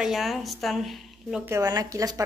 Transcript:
Allá están lo que van aquí las